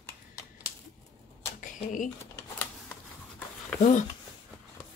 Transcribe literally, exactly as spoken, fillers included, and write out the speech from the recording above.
Okay. Oh.